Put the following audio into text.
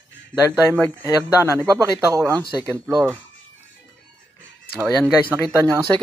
Dahil tayo maghagdanan, ipapakita ko ang second floor. O, ayan guys, nakita nyo ang second